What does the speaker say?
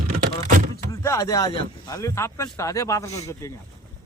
మనం తప్పించి పిలిస్తే అదే అది వెళ్తుంది. మళ్ళీ తప్పించుకో, అదే బాధ దొరుకుతుంది.